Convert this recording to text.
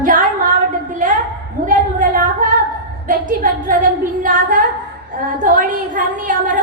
யாழ் மாவட்டத்தில் முதல் முதலாக வெற்றி பெற்றதன் பின்னாக தோழி ஹர்னி.